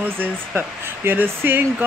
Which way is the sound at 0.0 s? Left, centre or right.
Right.